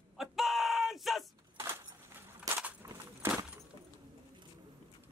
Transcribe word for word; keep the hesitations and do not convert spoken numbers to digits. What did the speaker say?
Advances!